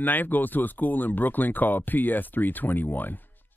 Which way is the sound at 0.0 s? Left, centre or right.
Left.